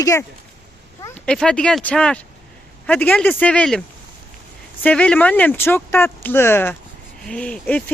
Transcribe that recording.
Gel. Efe hadi gel çağır. Hadi gel de sevelim. Sevelim annem, çok tatlı. Efe.